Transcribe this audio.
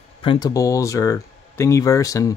Printables or Thingiverse and